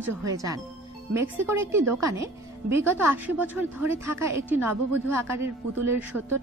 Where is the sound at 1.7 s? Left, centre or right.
Right.